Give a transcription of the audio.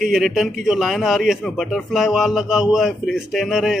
ये रिटर्न की जो लाइन आ रही है इसमें बटरफ्लाई वाल लगा हुआ है, फिर स्टेनर है।